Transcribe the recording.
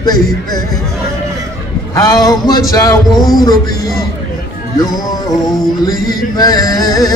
Baby, how much I wanna be your only man.